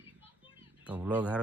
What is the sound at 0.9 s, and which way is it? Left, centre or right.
Speech, centre.